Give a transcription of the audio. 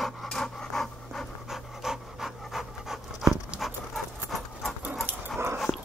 (no speech)